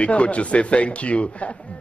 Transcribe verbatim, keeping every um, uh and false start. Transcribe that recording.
We could to say thank you.